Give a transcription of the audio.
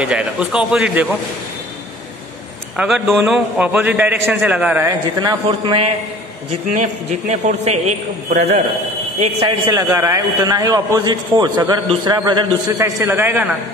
जाएगा। उसका ऑपोजिट देखो, अगर दोनों ऑपोजिट डायरेक्शन से लगा रहा है, जितना फोर्स में जितने जितने फोर्स से एक ब्रदर एक साइड से लगा रहा है, उतना ही ऑपोजिट फोर्स अगर दूसरा ब्रदर दूसरे साइड से लगाएगा ना।